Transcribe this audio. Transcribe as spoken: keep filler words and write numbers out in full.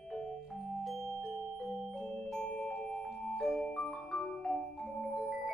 (no speech)